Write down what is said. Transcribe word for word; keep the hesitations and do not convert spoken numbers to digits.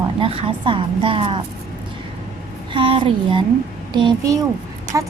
นะคะสามดาบ ห้าเหรียญ Devil ถ้า